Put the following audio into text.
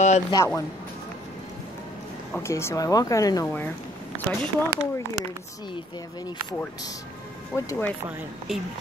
That one. Okay, so I walk out of nowhere. So I just walk over here to see if they have any forts. What do I find? A